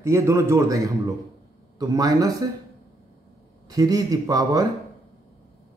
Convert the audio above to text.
तो ये दोनों जोड़ देंगे हम लोग, तो -3 the power।